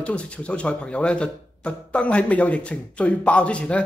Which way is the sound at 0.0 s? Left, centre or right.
Left.